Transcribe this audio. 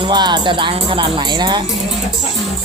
ว่าจะดังขนาดไหนนะฮะ